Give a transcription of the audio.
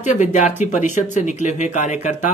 विद्यार्थी परिषद से निकले हुए कार्यकर्ता।